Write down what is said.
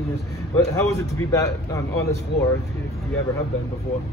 But how was it to be back on this floor, if you ever have been before?